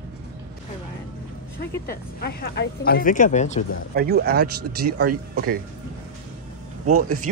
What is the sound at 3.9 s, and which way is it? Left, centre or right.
Speech, right.